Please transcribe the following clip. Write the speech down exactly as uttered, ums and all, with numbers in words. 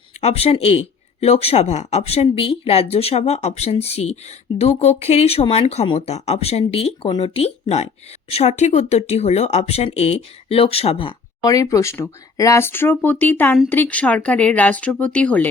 Option A Lok Sabha, option B Rajya Sabha, option C দু কক্ষেরই সমান ক্ষমতা, option D কোনোটি নয়। সঠিক উত্তরটি হল অপশান এ লোকসভা। পরের প্রশ্ন, রাষ্ট্রপতিতান্ত্রিক সরকারের রাষ্ট্রপতি হলেন?